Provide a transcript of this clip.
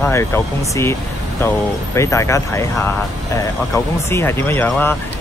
翻去舊公司度俾大家睇下，我舊公司係點樣樣啦。